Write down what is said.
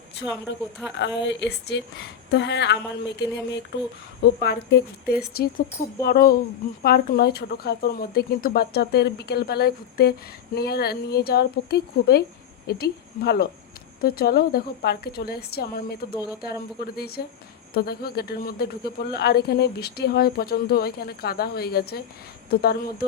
আমরা কোথায় এসছি। তো হ্যাঁ, আমার মেয়েকে নিয়ে আমি একটু পার্কে ঘুরতে এসেছি। তো খুব বড় পার্ক নয়, ছোটোখাটোর মধ্যে, কিন্তু বাচ্চাদের বিকেলবেলায় ঘুরতে নিয়ে নিয়ে যাওয়ার পক্ষে খুবই এটি ভালো। তো চলো দেখো পার্কে চলে এসেছি। আমার মেয়ে তো দৌড়াতে আরম্ভ করে দিয়েছে। তো দেখো গেটের মধ্যে ঢুকে পড়লো। আর এখানে বৃষ্টি হয় প্রচণ্ড, এখানে কাদা হয়ে গেছে। তো তার মধ্যে।